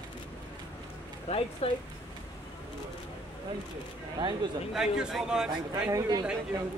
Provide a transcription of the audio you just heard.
Right side. Thank you. Thank you sir. Thank you so much. Thank you. Thank you.